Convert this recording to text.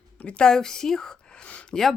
Вітаю всіх! Я